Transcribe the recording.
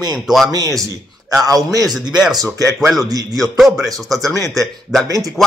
A mesi, a un mese diverso che è quello di ottobre, sostanzialmente dal 24